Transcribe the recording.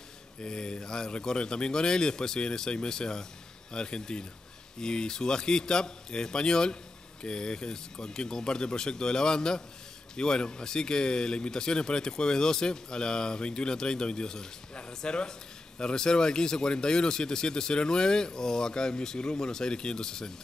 Recorre también con él y después se viene 6 meses a Argentina. Y su bajista es español, que es con quien comparte el proyecto de la banda. Y bueno, así que la invitación es para este jueves 12 a las 21:30, 22 horas. ¿Las reservas? La reserva del 1541-7709 o acá en Music Room, Buenos Aires 560.